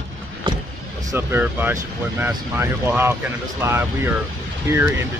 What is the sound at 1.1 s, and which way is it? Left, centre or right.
Speech, centre.